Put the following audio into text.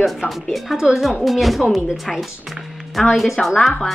又很方便。它做的这种雾面透明的材质，然后一个小拉环。